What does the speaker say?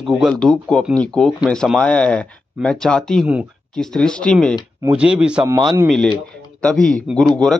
Google धूप को अपनी कोख में समाया है। मैं चाहती हूँ कि सृष्टि में मुझे भी सम्मान मिले। तभी गुरु गोरख।